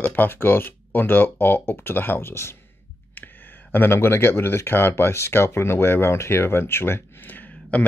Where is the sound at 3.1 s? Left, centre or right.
Left.